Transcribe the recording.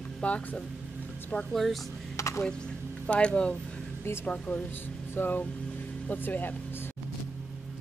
Box of sparklers with 5 of these sparklers. So let's see what happens.